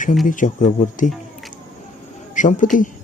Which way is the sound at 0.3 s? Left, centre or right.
Left.